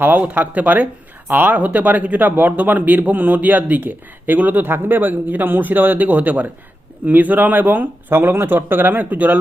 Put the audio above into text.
হাওয়াও থাকতে পারে। আর হতে পারে কিছুটা বর্ধমান, বীরভূম, নদিয়ার দিকে, এগুলো তো থাকবে, বা কিছুটা মুর্শিদাবাদের দিকে হতে পারে। মিজোরাম এবং সংলগ্ন চট্টগ্রামে একটু জোরালো।